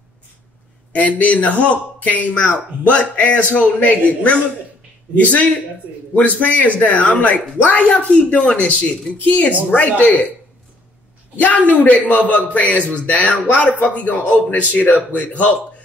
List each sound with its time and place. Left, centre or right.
0.9 s a man's voice: left
11.3 s a man's voice: left